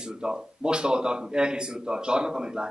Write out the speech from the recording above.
Most ahol tartunk, elkészült a csarnok, amit